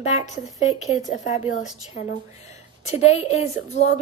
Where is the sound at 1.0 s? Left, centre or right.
Left.